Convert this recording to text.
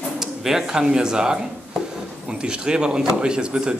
Wer kann mir sagen, und die Streber unter euch jetzt bitte